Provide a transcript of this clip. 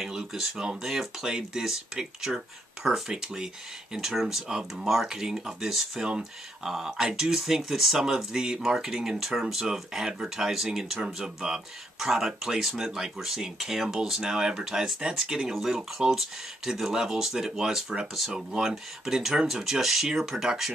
Lucasfilm. They have played this picture perfectly in terms of the marketing of this film. I do think that some of the marketing in terms of advertising, in terms of product placement, like we're seeing Campbell's now advertised, that's getting a little close to the levels that it was for Episode 1. But in terms of just sheer production